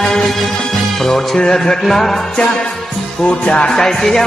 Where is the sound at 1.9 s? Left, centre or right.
Centre.